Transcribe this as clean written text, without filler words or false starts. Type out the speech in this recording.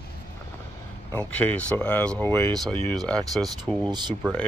Okay, so as always, I use Access Tools Super